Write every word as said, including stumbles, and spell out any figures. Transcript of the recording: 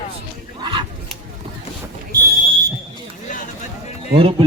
ஒரு புள்ளி.